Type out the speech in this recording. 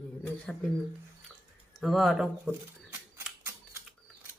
นี่ชัดนิดนึง แล้วก็ต้องขุด